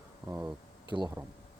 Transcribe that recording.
Кілограм.